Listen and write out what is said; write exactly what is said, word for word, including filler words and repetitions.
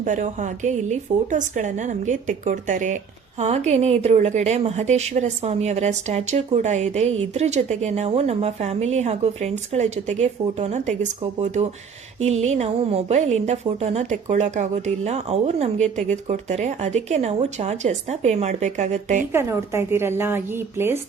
ಬರೋ ಹಾಗೆ ಇಲ್ಲಿ ಫೋಟೋಸ್ಗಳನ್ನ ನಮಗೆ ತೆಕ್ಕೊಡ್ತಾರೆ. ಹಾಗೇನೆ ಇದ್ರೊಳಗಡೆ ಮಹದೇಶ್ವರ ಸ್ವಾಮಿಯವರ ಸ್ಟ್ಯಾಚು ಕೂಡ ಇದೆ. ಇದ್ರ ಜೊತೆಗೆ ನಾವು ನಮ್ಮ ಫ್ಯಾಮಿಲಿ ಹಾಗೂ ಫ್ರೆಂಡ್ಸ್ಗಳ ಜೊತೆಗೆ ಫೋಟೋನ ತೆಗೆಸ್ಕೋಬಹುದು. ಇಲ್ಲಿ ನಾವು ಮೊಬೈಲಿಂದ ಫೋಟೋನ ತೆಕ್ಕೊಳ್ಳೋಕ್ಕಾಗೋದಿಲ್ಲ, ಅವ್ರು ನಮಗೆ ತೆಗೆದುಕೊಡ್ತಾರೆ. ಅದಕ್ಕೆ ನಾವು ಚಾರ್ಜಸ್ನ ಪೇ ಮಾಡಬೇಕಾಗತ್ತೆ. ಈಗ ನೋಡ್ತಾ ಇದ್ದೀರಲ್ಲ, ಈ ಪ್ಲೇಸ್.